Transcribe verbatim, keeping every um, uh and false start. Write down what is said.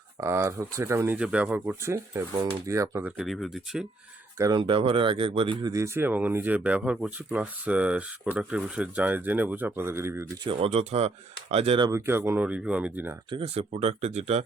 আর হচ্ছে এটা আমি নিজে ব্যবহার করছি এবং দিয়ে আপনাদেরকে রিভিউ দিচ্ছি, কারণ ব্যবহারের আগে একবার রিভিউ দিয়েছি এবং নিজে ব্যবহার করছি, প্লাস প্রোডাক্টের বিষয়ে জেনে বুঝে আপনাদেরকে রিভিউ দিচ্ছি। অযথা আজাইরা ভিকিয়া কোনো রিভিউ আমি দিই না, ঠিক আছে? প্রোডাক্টের যেটা।